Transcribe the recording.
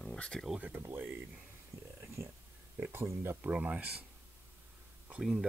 Let's take a look at the blade. Yeah, I can't. It cleaned up real nice. Cleaned